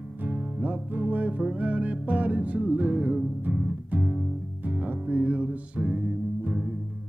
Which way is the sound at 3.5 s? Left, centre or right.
Centre.